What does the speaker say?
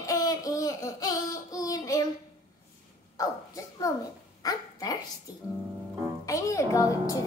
And oh, just a moment. I'm thirsty. I need to go to